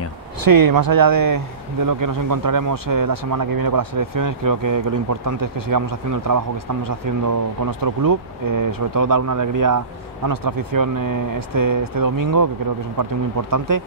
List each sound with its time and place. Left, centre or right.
0.4 s a man's voice: right
13.5 s a man's voice: right